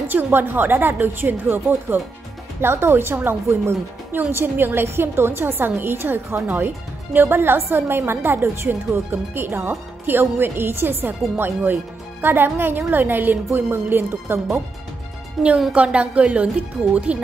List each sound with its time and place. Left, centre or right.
0.1 s a woman's voice: right
15.4 s a woman's voice: centre
15.7 s speech: centre